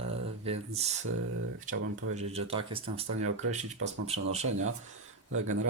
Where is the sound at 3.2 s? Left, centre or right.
Right.